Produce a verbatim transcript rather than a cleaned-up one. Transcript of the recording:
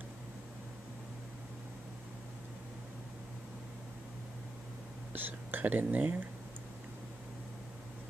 So cut in there.